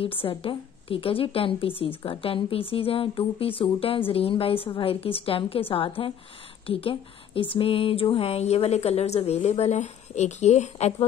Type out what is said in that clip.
Set है, ठीक है जी। 10 पीसीज का, 10 पीसीज है, 2 पीस सूट है, ज़रीन बाय सफ़ायर की स्टैम्प के साथ है, ठीक है। इसमें जो है ये वाले कलर्स अवेलेबल हैं, एक ये एक्वा।